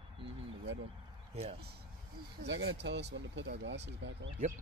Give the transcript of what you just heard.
Mm-hmm, the red one. Yeah. Is that going to tell us when to put our glasses back on? Yep.